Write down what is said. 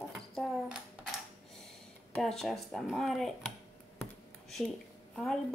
Asta, pe aceasta mare și albă.